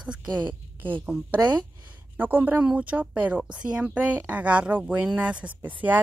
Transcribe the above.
Que compré. No compré mucho, pero siempre agarro buenas especiales.